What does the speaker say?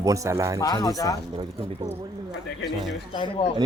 บนศาลาเนี่ยชั้นที่3เดี๋ยวเราจะขึ้นไปดู ใจนี่บอก